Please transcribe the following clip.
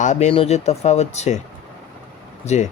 આ બેનો જે તફાવત છે, જે.